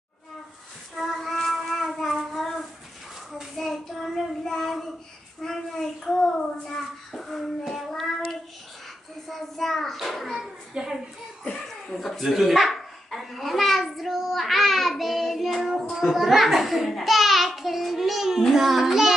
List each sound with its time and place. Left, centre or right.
0.9 s child singing: centre
9.3 s child singing: centre
10.8 s a sound: right
11.6 s chuckle: centre
12.2 s a sound: centre
14.4 s child singing: centre